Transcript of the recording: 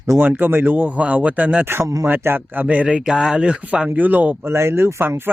ลุงวันก็ไม่รู้ว่าเขาเอาวัฒนธรรมมาจากอเมริกาหรือฝั่งยุโรปอะไรหรือฝั่งฝ